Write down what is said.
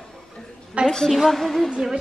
Красиво.